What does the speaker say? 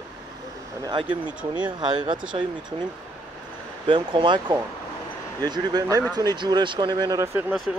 یعنی اگه می‌تونی، حقیقتش اگه می‌تونی بهم کمک کن. یه جوری نمی‌تونی جورش کنی بین رفیق مفیق.